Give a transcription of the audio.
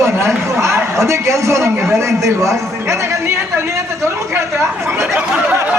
ಅದೇ ಕೆಲಸ ನಮ್ಗೆ, ಬೇರೆ ಎಂತ ಇಲ್ವಾ? ಎಂತ ನೀ ಎಂತ ಧರ್ಮಕ್ಕೆ ಹೇಳ್ತೀರಾ? ಸಂಬಳ.